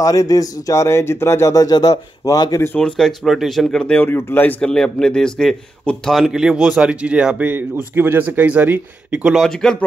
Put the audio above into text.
सारे देश चाह रहे हैं जितना ज़्यादा से ज़्यादा वहाँ के रिसोर्स का एक्सप्लॉयटेशन कर दें और यूटिलाइज कर लें अपने देश के उत्थान के लिए, वो सारी चीज़ें यहाँ पे, उसकी वजह से कई सारी इकोलॉजिकल।